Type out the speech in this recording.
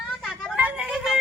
કાકા.